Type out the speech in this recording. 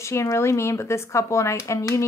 And really mean, but this couple and you need.